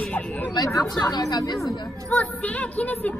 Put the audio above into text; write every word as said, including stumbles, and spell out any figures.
Vai sentindo na cabeça já. Você aqui nesse